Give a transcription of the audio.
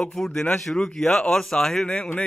Food देना शुरू किया और साहिर ने उन्हें।